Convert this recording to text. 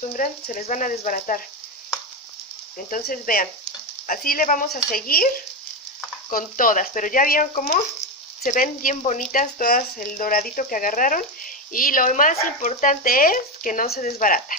Acostumbran, se les van a desbaratar. Entonces vean, así le vamos a seguir con todas, pero ya vieron cómo se ven bien bonitas todas, el doradito que agarraron, y lo más importante es que no se desbaratan.